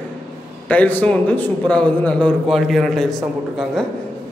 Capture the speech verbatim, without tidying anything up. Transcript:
டைல்ஸும் வந்து சூப்பராக வந்து நல்ல ஒரு குவாலிட்டியான டைல்ஸ் தான் போட்டிருக்காங்க.